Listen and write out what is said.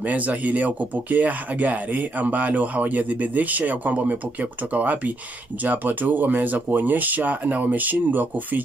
Wameweza hii leo kupokea gari ambalo hawajathibitisha ya kwamba wamepokea kutoka wapi, japo tu wameweza kuonyesha na wameshindwa kuficha.